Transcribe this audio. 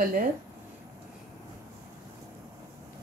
Colour.